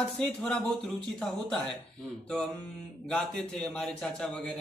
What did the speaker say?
से ही थोड़ा बहुत रुचि था, होता है। तो हम गाते थे, हमारे चाचा वगैरह।